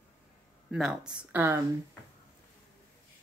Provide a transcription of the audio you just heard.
Melts.